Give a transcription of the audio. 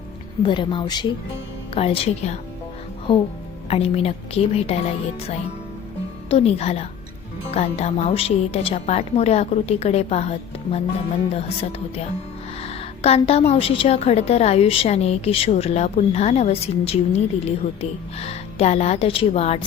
बरं मावशी, काळजी घ्या. हो, आणि मी नक्की भेटायला येत जाईन. तो निघाला. कांता मावशी त्याच्या पाठमोऱ्या आकृतीकडे पाहत मंद मंद हसत होत्या. कांता मावशीच्या खडतर आयुष्याने किशोरला पुन्हा नवसंजीवनी दिली होती. त्याला त्याची वाट.